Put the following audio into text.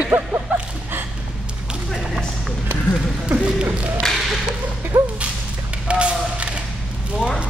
Why is my nest clean? Floor?